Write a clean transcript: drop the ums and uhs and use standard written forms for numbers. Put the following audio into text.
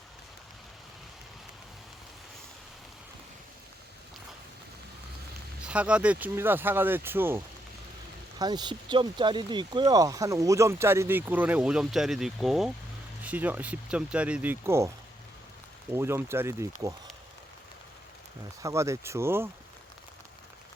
사과대추입니다. 사과대추. 한 10점짜리도 있고요. 한 5점짜리도 있고 그러네. 5점짜리도 있고 10점짜리도 있고 5점짜리도 있고. 사과대추.